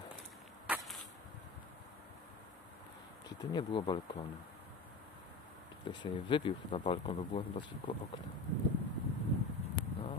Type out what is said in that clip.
Czy tu nie było balkonu? Ktoś sobie wybił chyba balkon, bo było chyba zwykłe okno. No.